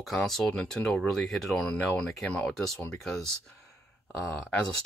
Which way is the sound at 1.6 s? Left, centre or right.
Centre.